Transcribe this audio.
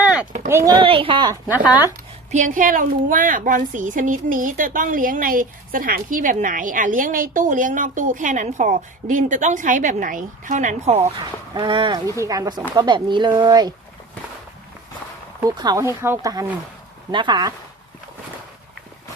ากง่ายๆค่ะนะคะ เพียงแค่เรารู้ว่าบอนสีชนิดนี้จะต้องเลี้ยงในสถานที่แบบไหนอ่ะเลี้ยงในตู้เลี้ยงนอกตู้แค่นั้นพอ ดินจะต้องใช้แบบไหน เท่านั้นพอค่ะ วิธีการผสมก็แบบนี้เลย คลุกเคล้าให้เข้ากันนะคะ